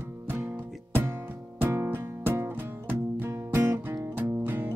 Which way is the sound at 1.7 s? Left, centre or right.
Right.